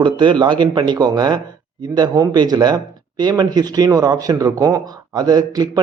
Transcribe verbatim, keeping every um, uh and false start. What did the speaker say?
கொடுத்து லாகின் பண்ணிக்கோங்க. இந்த ஹோம் பேஜில் பேமெண்ட் ஹிஸ்ட்ரின்னு ஒரு ஆப்ஷன் இருக்கும். அதை கிளிக்.